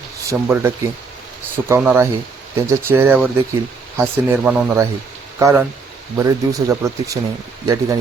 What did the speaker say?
100% सुखावणार आहे. त्यांच्या चेहऱ्यावर देखील हास्य निर्माण होणार आहे, कारण बरेच दिवसाच्या प्रतीक्षेने या ठिकाणी.